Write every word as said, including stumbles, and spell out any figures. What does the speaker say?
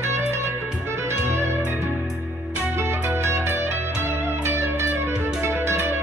(no speech)